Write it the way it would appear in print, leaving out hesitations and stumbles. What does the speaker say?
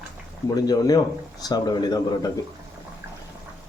முடிஞ்ச உடனே சாப்பிட வேண்டியதான் பரோட்டாக்கு.